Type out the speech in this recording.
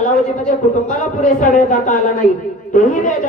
कालावधीमध्ये कुटुंबाला पुरेसा वेळ देता आला नाही, तोही वेळ.